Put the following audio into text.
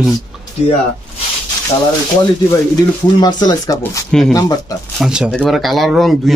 টিয়া কালারের কোয়ালিটি ভাই, এটা হলো ফুল মার্শালাইজ কাপড়, এক নাম্বারটা। আচ্ছা, একেবারে কালার রং দুই।